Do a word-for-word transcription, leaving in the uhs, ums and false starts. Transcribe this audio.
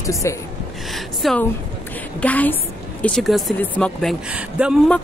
To say. So, guys, it's your girl Silly's Mukbang. The mukbang.